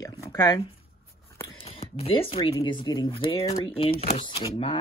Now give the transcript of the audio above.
Okay. This reading is getting very interesting. My